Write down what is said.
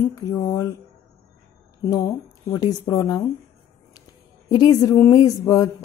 You all know what is pronoun. It is Rumi's birthday.